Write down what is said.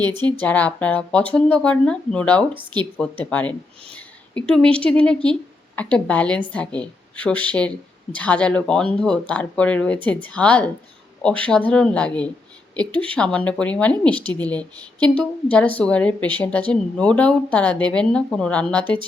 দিয়েছি। যারা আপনারা পছন্দ করেন না, no doubt skip করতে পারেন। একটু মিষ্টি দিলে কি একটা ব্যালেন্স থাকে, সর্ষের ঝাঁঝালো গন্ধ, তারপরে রয়েছে ঝাল, অসাধারণ লাগে একটু সামান্য পরিমাণে মিষ্টি দিলে। কিন্তু যারা সুগারের পেশেন্ট আছে, নো ডাউট তারা দেবেন না কোনো রান্নাতে।